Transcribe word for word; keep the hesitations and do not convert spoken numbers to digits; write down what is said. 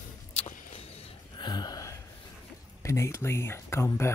Uh, pinnately compound.